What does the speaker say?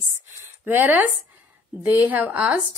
Whereas they have asked